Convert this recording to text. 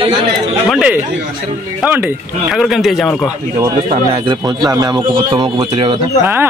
ବଣ୍ଟି, ହଁ ବଣ୍ଟି, ଠାକୁର କେମିତି ହେଇଛି ଆମର କହ? ଜବରଦସ୍ତ। ଆମେ ଆଗରେ ପହଞ୍ଚିଲୁ, ଆମେ ଆମକୁ ତମକୁ ପଚାରିବା କଥା। ହଁ।